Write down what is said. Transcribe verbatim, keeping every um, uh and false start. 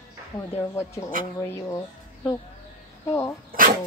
Oh, they're watching over you. Look. Oh.